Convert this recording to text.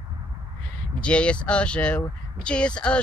Gdzie jest orzeł? Gdzie jest orzeł?